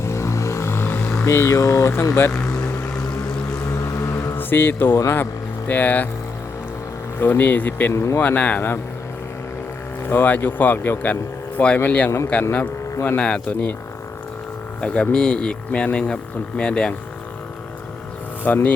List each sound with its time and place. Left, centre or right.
0.0 s vehicle: left
1.2 s speech: left
3.9 s music: left
4.4 s speech: left
7.2 s speech: left
7.9 s speech: left
8.2 s speech: centre
10.1 s speech: left
14.8 s speech: centre
18.4 s speech: left